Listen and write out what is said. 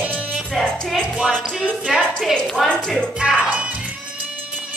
Step, kick, 1, 2, step, kick, 1, 2, out.